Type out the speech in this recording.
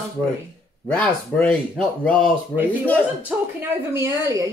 Raspberry. Raspberry, not raspberry. If you wasn't talking over me earlier,